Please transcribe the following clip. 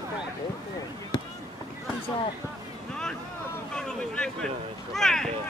He's